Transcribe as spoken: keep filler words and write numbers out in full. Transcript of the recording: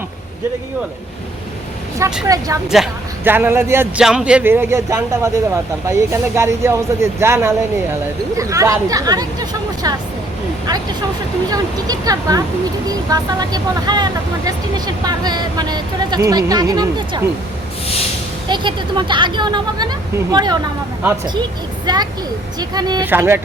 যেটা কি বলে শট করে জাম্প। জা- জানালা দিয়ে জাম দিয়ে বেরো গিয়ে জানটা বাঁচাতে পারতাম ভাই। এখানে গাড়ি যে অবস্থা দিয়ে জানালা নিয়ে হালায় গাড়ি। আরেকটা আরেকটা সমস্যা আছে, আরেকটা সমস্যা, তুমি যখন টিকিট কাটবা, তুমি যদি বাসওয়ালাকে বলো হ্যাঁ আল্লাহ তোমার ডেস্টিনেশন পার হয়ে মানে চলে যাচ্ছে বা একটু আগে নামতে চাও, এই ক্ষেত্রে তোমাকে আগেও নামাবে না, পরেও নামাবে না। আচ্ছা। ঠিক এক্স্যাক্টলি যেখানে সামনে।